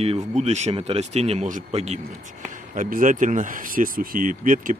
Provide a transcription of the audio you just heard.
И в будущем это растение может погибнуть. Обязательно все сухие ветки.